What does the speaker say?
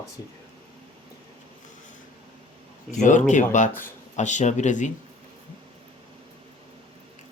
Bahsediyor. Zorlu Diyor ki hayat. Bak aşağı biraz in.